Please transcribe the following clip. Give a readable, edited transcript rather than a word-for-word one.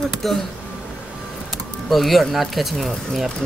What the? Bro, you are not catching me up.